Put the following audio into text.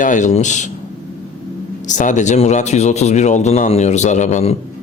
Ayrılmış. Sadece Murat 131 olduğunu anlıyoruz arabanın.